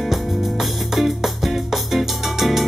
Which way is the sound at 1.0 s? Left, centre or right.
Centre.